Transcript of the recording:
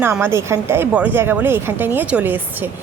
আমাদের এখানটায় বড় জায়গা বলে এখানটায় নিয়ে চলে এসছে।